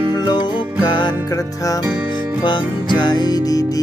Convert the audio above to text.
ลบการกระทำฝังใจดี